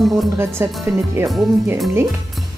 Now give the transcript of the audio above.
Bodenrezept findet ihr oben hier im Link.